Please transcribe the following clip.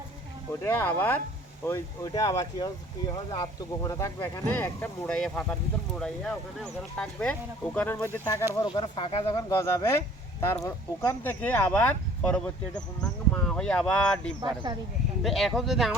ওটা আবার ওইটা আবার কি হয় আত্মগোপনে থাকবে। এখানে একটা মোড়াইয়া, পাতার ভিতর মোড়াইয়া ওখানে ওখানে থাকবে। ওখানের মধ্যে থাকার পর ওখানে ফাঁকা যখন গজাবে, তারপর ওখান থেকে আবার পরবর্তী এটা পূর্ণাঙ্গ মা হয়ে আবার ডিম পারবে। তো এখন যদি।